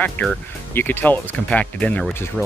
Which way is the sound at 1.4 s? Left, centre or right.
Left.